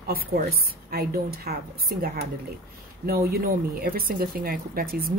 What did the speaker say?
Of course, I don't have single-handedly. Now, you know me, every single thing I cook that is